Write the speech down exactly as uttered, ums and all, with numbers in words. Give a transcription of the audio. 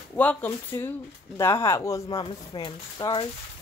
Welcome to the Hot Wheels Mamas Fam Stars.